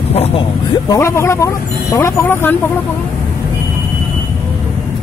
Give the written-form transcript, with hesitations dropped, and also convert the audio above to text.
पकड़ो पकड़ो पकड़ो पकड़ो पकड़ो, कान पकड़ो पकड़ो।